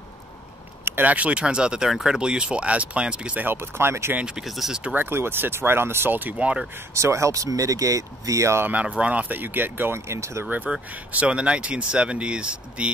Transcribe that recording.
It actually turns out that they're incredibly useful as plants because they help with climate change, because this is directly what sits right on the salty water. So it helps mitigate the amount of runoff that you get going into the river. So in the 1970s, the